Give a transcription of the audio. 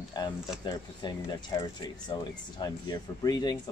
That they're proclaiming their territory. So it's the time of year for breeding.